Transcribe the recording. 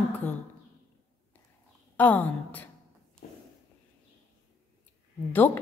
Uncle, aunt.